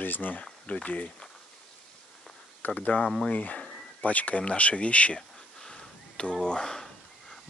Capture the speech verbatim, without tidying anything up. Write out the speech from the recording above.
Жизни людей. Когда мы пачкаем наши вещи, то